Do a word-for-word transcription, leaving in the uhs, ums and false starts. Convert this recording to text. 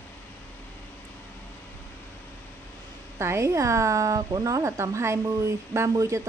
Tải uh, của nó là tầm hai mươi, ba mươi cho tới.